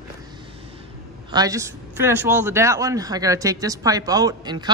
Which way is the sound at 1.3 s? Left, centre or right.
Centre.